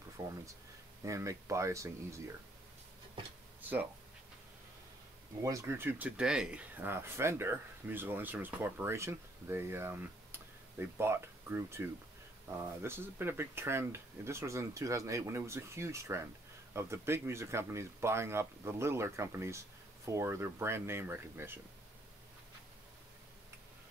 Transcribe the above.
Performance and make biasing easier. So, what is GrooveTube today? Fender Musical Instruments Corporation, they bought GrooveTube. This has been a big trend. This was in 2008 when it was a huge trend of the big music companies buying up the littler companies for their brand name recognition.